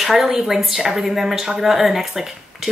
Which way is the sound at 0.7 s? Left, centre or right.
Centre.